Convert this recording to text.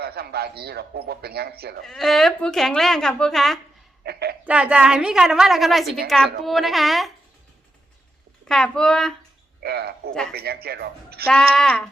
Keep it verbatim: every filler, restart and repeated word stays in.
อสำบายดีหรอกปู่บ่เป็นหยังเสียหรอก เออปูแข็งแรงค่ะปูคะ จ้าจ้าให้มีการมาแล้วค่ะหน่อยสิไปกราบปูนะคะ ค่ะปู เออปู่บ่เป็นหยังเสียหรอก จ้า